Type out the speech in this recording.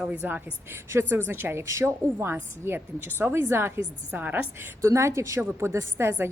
Захист. Що це означає? Якщо у вас є тимчасовий захист зараз, то навіть якщо ви подасте заяву